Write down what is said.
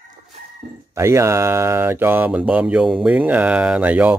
Tẩy cho mình bơm vô một miếng này vô.